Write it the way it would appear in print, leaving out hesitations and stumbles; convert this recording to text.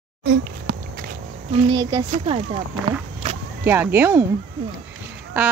Mummy ये कैसे काटा आपने? क्या गेहूं?